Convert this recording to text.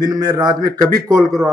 दिन में रात में कभी कॉल करो।